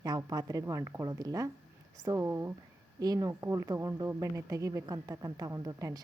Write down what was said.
ಯಾವ ಪಾತ್ರೆಗೂ ಅಂಟ್ಕೊಳ್ಳೋದಿಲ್ಲ. ಸೊ ಏನು ಕೋಲು ತೊಗೊಂಡು ಬೆಣ್ಣೆ ತೆಗಿಬೇಕಂತಕ್ಕಂಥ ಒಂದು ಟೆನ್ಷನ್.